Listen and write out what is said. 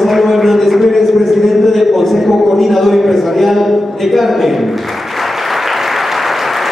Gonzalo Hernández Pérez, presidente del Consejo Coordinador Empresarial de Carmen.